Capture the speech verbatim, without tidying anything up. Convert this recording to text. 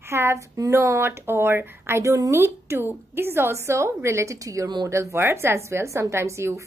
Have not or I don't need to. This is also related to your modal verbs as well. Sometimes you